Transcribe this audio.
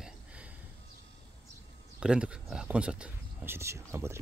그랜드 콘서트 시리즈 한번.